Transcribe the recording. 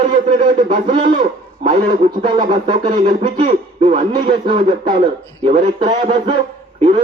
చేసినటువంటి బస్సులలో మహిళలకు ఉచితంగా బస్సు సౌకర్యం కల్పించి మేము అన్ని చేస్తున్నామని చెప్తా ఉన్నారు. ఎవరెక్కరా బస్సు? ఈ రోజు?